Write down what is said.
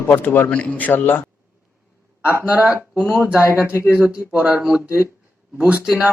পড়তে পারবেন ইনশাল্লাহ। আপনারা কোনো জায়গা থেকে যদি পড়ার মধ্যে বুঝতে না